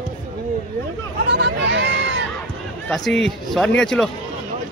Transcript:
কাশি shot নিয়েছিল।